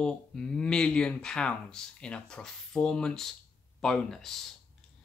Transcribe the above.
Million in a performance bonus.